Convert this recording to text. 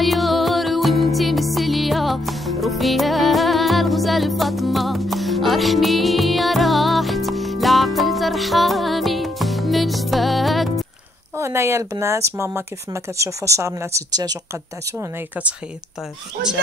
طيور وانتي مسلية رفيا الغزال فاطمة، ارحمي يا راحت العقل ترحمي من جفاك. وهنايا البنات ماما كيف ما كتشوفوا شرملات الدجاج وقداتو، هنايا كتخيط في الدجاج.